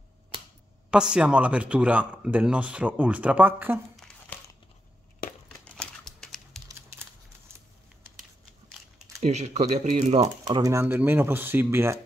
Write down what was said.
Passiamo all'apertura del nostro Ultrapack. Io cerco di aprirlo rovinando il meno possibile.